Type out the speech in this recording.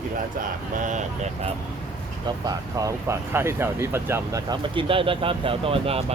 ที่ร้านสะอาดมากนะครับ ก็ฝากท้องฝากไข้แถวนี้ประจำนะครับ มากินได้นะครับ แถวตะวันนา